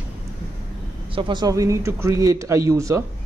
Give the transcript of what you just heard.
So first of all, we need to create a user.